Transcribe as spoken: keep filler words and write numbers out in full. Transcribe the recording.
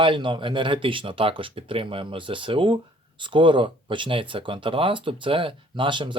Енергетично також підтримуємо З С У. Скоро почнеться контрнаступ, це нашим.